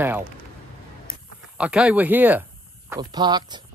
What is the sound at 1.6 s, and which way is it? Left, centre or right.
Speech, centre.